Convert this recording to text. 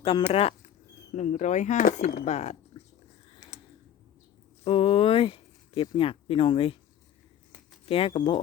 กำละ150 บาท โอ้ย เก็บยากพี่น้องเอ้ย แกก็บ่